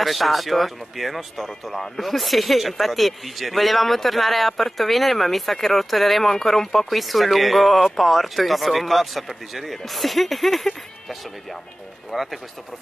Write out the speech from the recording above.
Lasciato. Sono pieno, sto rotolando. Sì, infatti volevamo tornare a Portovenere, ma mi sa che rotoleremo ancora un po' qui sul lungo porto, insomma. Di corsa per digerire. Sì. Adesso vediamo. Comunque, guardate questo profilo.